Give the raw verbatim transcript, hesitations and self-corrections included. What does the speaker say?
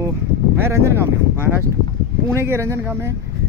मैं रंजनगांव में हूँ, महाराष्ट्र पुणे के रंजनगांव में।